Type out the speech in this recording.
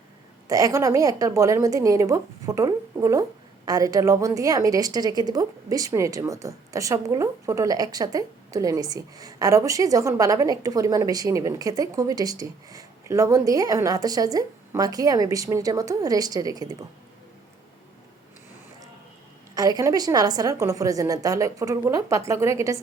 তা এখন আমি একটা বলের মধ্যে নিয়ে নেব পটলগুলো, আর এটা লবণ দিয়ে আমি রেস্টে রেখে দিব 20 মিনিটের মতো। তা সবগুলো পটল একসাথে তুলে নিছি। আর অবশ্যই যখন বানাবেন একটু পরিমাণ বেশি নেবেন, খেতে খুবই টেস্টি। লবণ দিয়ে এখন হাতের সাহায্যে মাখিয়ে আমি 20 মিনিটের মতো রেস্টে রেখে দিব। আর এখানে বেশি নাড়াচাড়ার কোনো প্রয়োজন নেই, তাহলে পটলগুলো পাতলা করে কেটে।